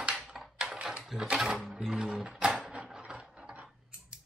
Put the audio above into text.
That will be.